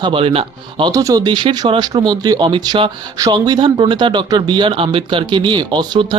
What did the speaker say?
বলে না, অথচ দেশের স্বরাষ্ট্রমন্ত্রী অমিত শাহ সংবিধান প্রণেতা ডক্টর BR আম্বেদকরকে নিয়ে অশ্রদ্ধা।